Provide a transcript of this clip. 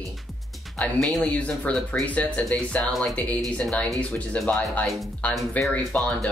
I mainly use them for the presets as they sound like the 80s and 90s, which is a vibe I'm very fond